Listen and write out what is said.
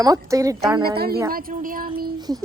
മൊത്തം ഇരുട്ടാണ്.